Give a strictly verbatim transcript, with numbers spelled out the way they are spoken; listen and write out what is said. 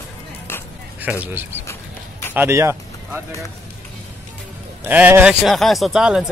Χάζος. Άντε, γεια. Άντε ρε. Ε, έχεις να χάσεις το challenge.